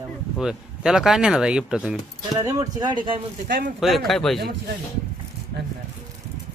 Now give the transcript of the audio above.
होय, त्याला काय नेणार आहे गिफ्ट तुम्ही? त्याला रिमोटची गाडी काय म्हणते, काय म्हणते? होय, काय पाहिजे? रिमोटची गाडी आणणार.